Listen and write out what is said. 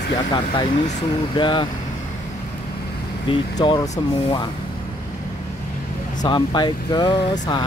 Jakarta ini sudah dicor semua sampai ke sana.